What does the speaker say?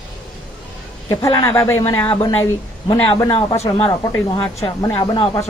કે ફલાણા બાબાએ મને આ બનાવી, મને આ બનાવવા પાછળ મારા પતિનો હાથ છે, મને આ બનાવવા પાછળ.